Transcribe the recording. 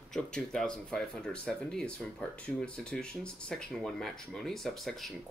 Joke 2570 is from Part 2 Institutions, Section 1 Matrimony, Subsection